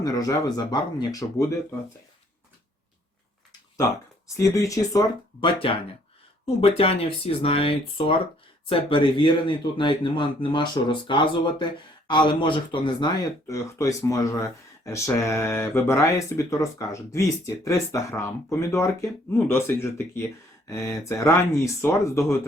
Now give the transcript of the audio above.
Рожеве забарвлення, якщо буде, то це. Так, слідуючий сорт — Батяня. Ну, Батяня всі знають сорт, це перевірений, тут навіть нема що розказувати. Але може, хто не знає, хтось може ще вибирає собі, то розкаже. 200-300 грам помідорки, ну, досить вже такі, це ранній сорт з.